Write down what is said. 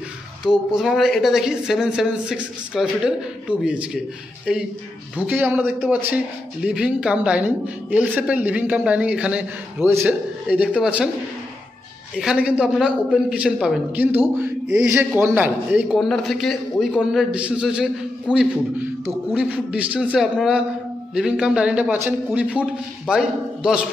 তো প্রথমে আমরা এটা দেখি, 776 স্কোয়ার ফিটের 2 BHK। এই ঢুকেই আমরা দেখতে পাচ্ছি living cum dining, এল শেপের living cum dining এখানে রয়েছে। এই দেখতে পাচ্ছেন, এখানে কিন্তু আপনারা ওপেন কিচেন পাবেন। কিন্তু এই যে কর্নার, এই কর্নার থেকে ওই কর্নারের ডিস্টেন্স হয়েছে 20 ফুট। তো 20 ফুট ডিস্টেন্সে আপনারা লিভিং কাম ডাইনিংটা পাচ্ছেন 20 ফুট বাই 10 foot.